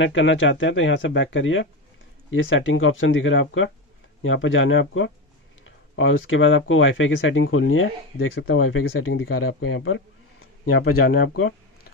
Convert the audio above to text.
Connect करना चाहते हैं तो यहाँ से बैक करिए, ये सेटिंग का ऑप्शन दिख रहा है आपका, यहाँ पर जाना है आपको। और उसके बाद आपको वाईफाई की सेटिंग खोलनी है। देख सकते हैं वाईफाई की सेटिंग दिखा रहा है आपको यहाँ पर जाना है आपको।